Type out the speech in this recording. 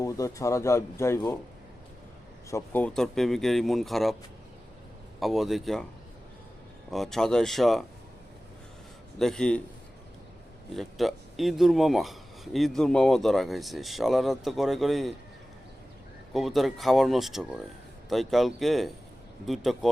কবুতর ছাড়া যাইব। সব কবুতর প্রেমিকেরই মন খারাপ আবহাওয়া দেখা। ছাদা এসা দেখি একটা ইঁদুর মামা ধরা খাইছে। শালারা তো করে করে কবুতরের খাবার নষ্ট করে। তাই কালকে দুইটা।